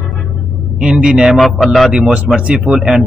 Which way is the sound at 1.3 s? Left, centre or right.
Centre.